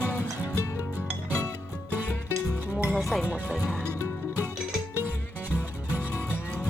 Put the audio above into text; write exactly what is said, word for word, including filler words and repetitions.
มะม่วงเราใส่หมดเลยค่ะ